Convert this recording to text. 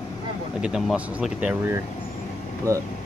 Look at them muscles. Look at that rear. Look.